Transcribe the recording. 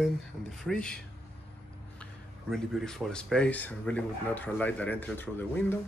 And the fridge. Really beautiful space and really good natural light that enters through the window.